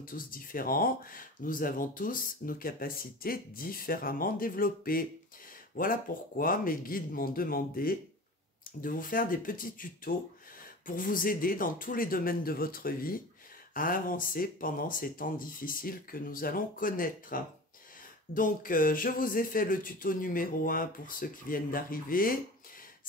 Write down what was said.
Tous différents, nous avons tous nos capacités différemment développées. Voilà pourquoi mes guides m'ont demandé de vous faire des petits tutos pour vous aider dans tous les domaines de votre vie à avancer pendant ces temps difficiles que nous allons connaître. Donc, je vous ai fait le tuto numéro 1 pour ceux qui viennent d'arriver.